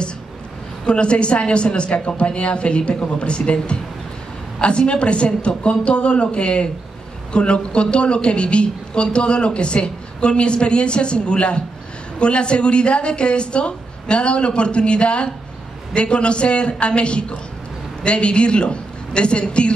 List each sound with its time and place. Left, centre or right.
0.8 s a woman's voice: left